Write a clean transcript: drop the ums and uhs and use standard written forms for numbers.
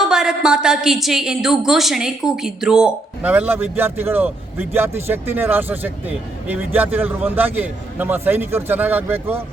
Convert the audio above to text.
ಭಾರತ್ ಮಾತಾ ಕಿ ಜೈ ಎಂದು ಘೋಷಣೆ ಕೂಗಿದ್ರು. ನಾವೆಲ್ಲ ವಿದ್ಯಾರ್ಥಿಗಳು, ವಿದ್ಯಾರ್ಥಿ ಶಕ್ತಿನೇ ರಾಷ್ಟ್ರ ಶಕ್ತಿ. ಈ ವಿದ್ಯಾರ್ಥಿಗಳು ಒಂದಾಗಿ ನಮ್ಮ ಸೈನಿಕರು ಚೆನ್ನಾಗಾಗಬೇಕು.